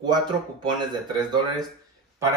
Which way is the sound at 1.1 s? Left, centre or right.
Centre.